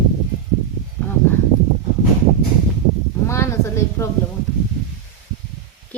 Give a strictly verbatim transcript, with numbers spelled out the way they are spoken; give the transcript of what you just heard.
हो का? मानाचा लय प्रॉब्लेम होतो.